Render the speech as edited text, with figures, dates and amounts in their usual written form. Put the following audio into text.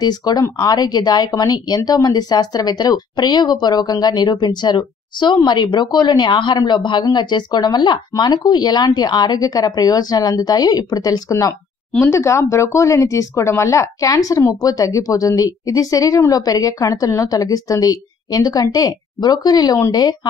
తీసుకోవడం ఆరోగ్యదాయకమని ఎంతో మంది శాస్త్రవేత్తలు ప్రయోగపూర్వకంగా నిరూపించారు. సో మరి బ్రోకోలీని ఆహారంలో భాగంగా చేసుకోవడం వల్ల మనకు ఎలాంటి ఆరోగ్యకర ప్రయోజనాలు అందుతాయో ఇప్పుడు తెలుసుకుందాం. ముందుగా బ్రోకోలీని తీసుకోవడం వల్ల క్యాన్సర్ ముప్పు తగ్గిపోతుంది. ఇది శరీరంలో పెరిగే కణుతులను తొలగిస్తుంది. ఎందుకంటే బ్రోకోలీలో ఉండే